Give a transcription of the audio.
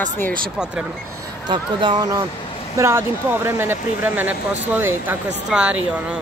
Nas nije više potrebno. Tako da, ono, radim povremene, privremene poslove i takve stvari, ono.